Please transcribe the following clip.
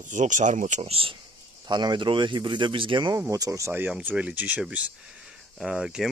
ზოგს არ მოწონს თანამედროვე ჰიბრიდების გემო, მოწონს აი ამ ძველი ჯიშების გემო.